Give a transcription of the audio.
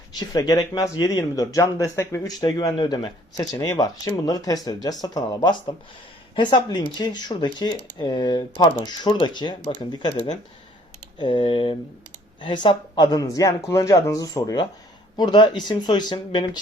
Şifre gerekmez. 7/24 canlı destek ve 3D güvenli ödeme seçeneği var. Şimdi bunları test edeceğiz. Satın ala bastım. Hesap linki şuradaki, pardon, şuradaki, bakın dikkat edin. Hesap adınız, yani kullanıcı adınızı soruyor. Burada isim soyisim benim.